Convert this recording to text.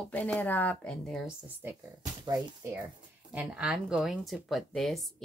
Open it up, and there's the sticker right there. And I'm going to put this